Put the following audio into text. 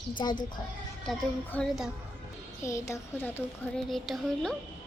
জাদুঘর। জাদুঘরে দেখো, এই দেখো জাদুঘরের এটা হইলো।